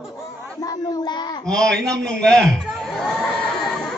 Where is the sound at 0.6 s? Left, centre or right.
Left.